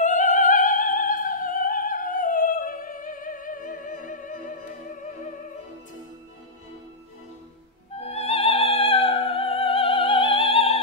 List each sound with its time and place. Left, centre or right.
0.0 s opera: left
8.0 s opera: left